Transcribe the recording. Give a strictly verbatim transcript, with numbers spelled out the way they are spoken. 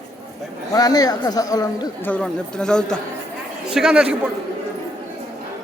మరి అన్నీ అక్కడ చదవాలంటే చదవండి, చెప్తున్నా, చదువుతా. శ్రీకాంత్ రెడ్డికి.